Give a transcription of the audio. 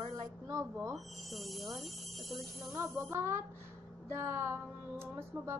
Like Novo. So, yun. Katulad siya ng Novo, but mas mababa.